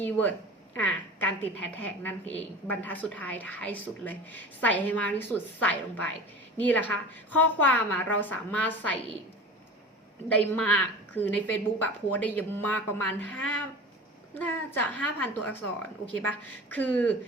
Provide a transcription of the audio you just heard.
Keyword การติดแฮชแท็กนั่นเอง บรรทัดสุดท้ายท้ายสุดเลย ใส่ให้มากที่สุดใส่ลงไป นี่แหละค่ะ ข้อความอ่ะเราสามารถใส่ ได้มาก คือใน Facebook แบบโพสต์ได้เยอะมากประมาณ 5 น่าจะ 5,000 ตัวอักษร โอเคปะคือ